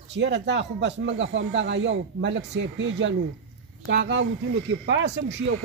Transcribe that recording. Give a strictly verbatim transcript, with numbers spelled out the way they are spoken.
چې یاره دا خو بس موږ خو همدغه یو ملک صاحب پېژنو، که هغه ووټونو کې پاس هم شي او.